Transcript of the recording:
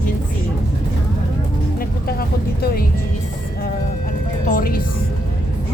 Agency. Nagpunta ako dito eh, is ano, tourist.